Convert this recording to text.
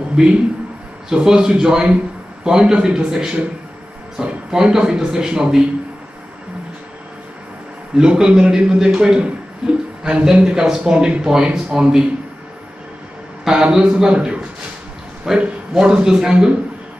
B. So first you join point of intersection of the local meridian with the equator, and then the corresponding points on the parallels of latitude. Right? What is this angle?